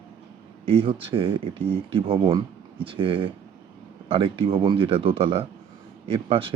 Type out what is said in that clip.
এই হচ্ছে এটি একটি ভবন, পিছে আরেকটি ভবন যেটা দোতলা। এর পাশে।